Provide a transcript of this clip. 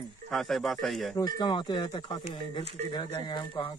हाँ सही बात सही है। रोज कमाते हैं तो खाते हैं, इधर किधर जाएंगे हम, कहाँ।